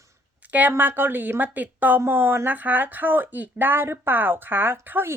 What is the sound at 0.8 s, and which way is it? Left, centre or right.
Speech, right.